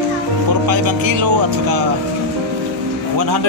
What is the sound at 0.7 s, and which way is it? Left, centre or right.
A man's voice, right.